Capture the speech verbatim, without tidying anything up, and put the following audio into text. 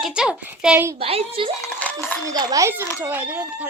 겠죠? 자, 여기 마일즈 있습니다. 마일즈를 제가 애들한테 다.